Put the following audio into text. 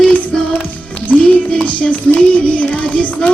Близько, діти щасливі, радісно.